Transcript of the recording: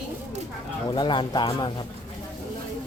โอ้ละลานตามากครับ